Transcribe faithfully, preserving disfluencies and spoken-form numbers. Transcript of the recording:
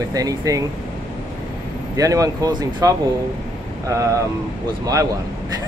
With anything. The only one causing trouble um, was my one.